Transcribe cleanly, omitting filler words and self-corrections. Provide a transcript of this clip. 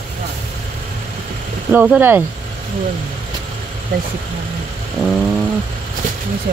ໂລເທົ່າໃດ? ໂລໄດ້ 10 ພັນ. ອໍ